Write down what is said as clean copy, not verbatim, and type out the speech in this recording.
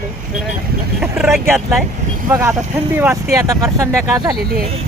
रग घेतलाय. बघा, आता थंडी वाजते, आता फार संध्याकाळ झालेली आहे.